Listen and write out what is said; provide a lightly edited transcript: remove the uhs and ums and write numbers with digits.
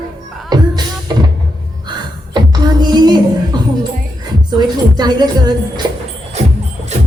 ราณีโอ้โห สวยถูกใจเหลือเกิน